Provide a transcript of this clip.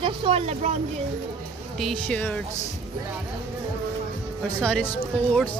T shirts और सारे sports.